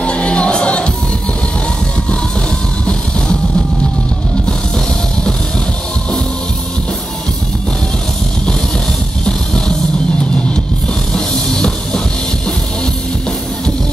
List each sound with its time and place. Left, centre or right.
0.0 s music: left
4.5 s music: centre
9.2 s music: centre
11.1 s music: centre